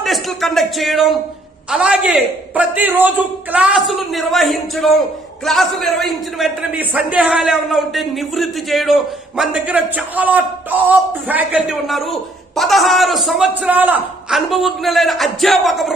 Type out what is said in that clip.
టెస్టులు కండక్ట్ చేయడం, అలాగే ప్రతిరోజు క్లాసులు నిర్వహించడం, క్లాసులు నిర్వహించిన వెంటనే మీ సందేహాలు ఏమన్నా ఉంటే నివృత్తి చేయడం. మన దగ్గర చాలా టాప్ ఫ్యాకల్టీ ఉన్నారు. 16 సంవత్సరాల అనుభవజ్ఞులైన అధ్యాపక.